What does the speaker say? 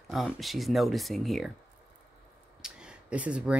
she's noticing here. This is